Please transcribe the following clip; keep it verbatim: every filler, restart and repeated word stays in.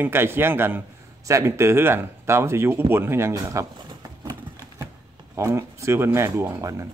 ใกล้เคียงกันแซ่บอินเตอร์คือกันแต่ว่ามันสิอยู่อุบลคือหยังอยู่นะครับ ของซื้อเพิ่นแม่ดวงวันนั้น